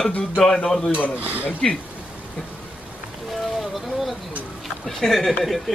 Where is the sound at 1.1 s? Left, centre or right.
Right.